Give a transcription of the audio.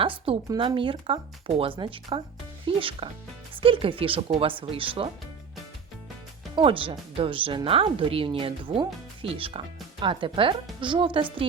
Наступна мірка, позначка, фішка. Скільки фішок у вас вийшло? Отже, довжина дорівнює двом фішкам. А тепер жовта стрічка.